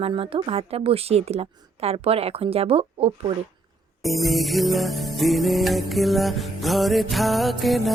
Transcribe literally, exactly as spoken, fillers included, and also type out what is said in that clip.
মতো ভাতটা বসিয়ে দিলাম। তারপর এখন যাব ওপরে। মেঘলা দিনে একলা ঘরে থাকে না।